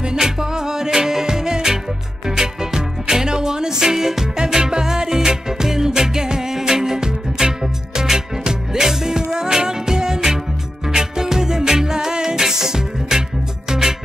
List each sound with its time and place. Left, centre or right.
0.2 s music: centre